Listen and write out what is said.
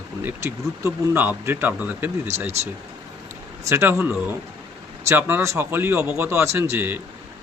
একটি গুরুত্বপূর্ণ আপডেট আপনাদেরকে দিতে চাইছে। সেটা হলো যে আপনারা সকলেই অবগত আছেন যে